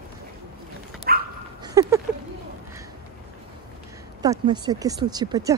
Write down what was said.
Так, на всякий случай.